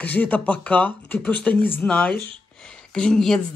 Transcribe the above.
Скажи, это пока, ты просто не знаешь. Скажи, нет.